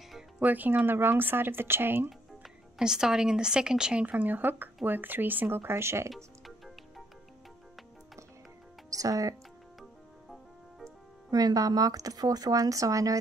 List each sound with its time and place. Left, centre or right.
0.4 s speech: right
2.8 s speech: centre
4.0 s speech: right
6.0 s music: centre
8.9 s speech: right
11.2 s speech: right